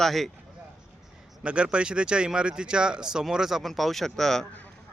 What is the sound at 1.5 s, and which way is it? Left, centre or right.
Speech, right.